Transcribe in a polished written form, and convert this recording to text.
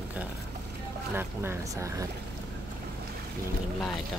ກະໜັກໜາສາຫັດ ມີເງິນຫຼາຍກະ